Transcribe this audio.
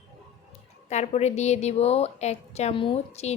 তারপরে দিয়ে দিব 1 চামচ।